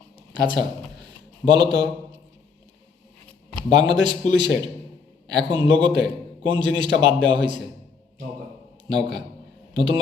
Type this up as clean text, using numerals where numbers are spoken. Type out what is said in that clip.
আচ্ছা বলো তো, বাংলাদেশ পুলিশের এখন লোগোতে কোন জিনিসটা বাদ দেওয়া হয়েছে? নৌকা। নৌকা। নতুন।